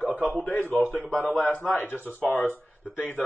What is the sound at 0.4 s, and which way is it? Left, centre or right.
A man's voice, left.